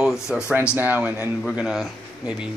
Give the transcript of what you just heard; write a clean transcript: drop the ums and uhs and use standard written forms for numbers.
Both are friends now, and we're gonna maybe